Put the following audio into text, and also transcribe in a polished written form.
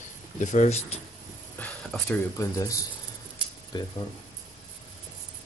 The first, after you open this paper.